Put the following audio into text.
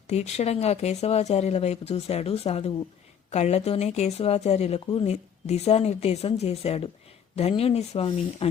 తీక్షణంగా కేశవాచార్యుల వైపు చూశాడు సాధువు. కళ్లతోనే కేశవాచార్యులకు దిశానిర్దేశం చేశాడు. ధన్యుణ్ణి స్వామి.